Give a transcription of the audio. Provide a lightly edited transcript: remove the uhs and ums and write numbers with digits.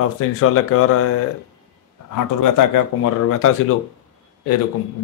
ভাবছি ইনশাল্লাহ কেউ হাঁটুর ব্যথা, কেউ কোমরের ব্যথা ছিল এরকম।